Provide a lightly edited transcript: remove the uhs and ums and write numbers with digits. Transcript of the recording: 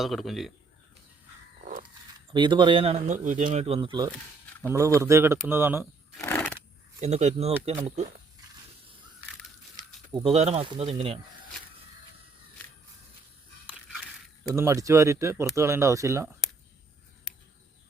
കിടക്കുകയും ചെയ്യും. അപ്പോൾ ഇത് പറയാനാണ് ഇന്ന് വീഡിയോയുമായിട്ട് വന്നിട്ടുള്ളത്. നമ്മൾ വെറുതെ കിടക്കുന്നതാണ് എന്ന് കരുതുന്നതൊക്കെ നമുക്ക് ഉപകാരമാക്കുന്നത് ഇങ്ങനെയാണ്. ഇതൊന്നും അടിച്ചു വാരിയിട്ട് പുറത്ത് കളയേണ്ട ആവശ്യമില്ല.